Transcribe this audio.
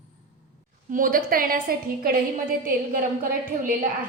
मोदक तळण्यासाठी कढईमध्ये तेल गरम करत ठेवलेलं आहे.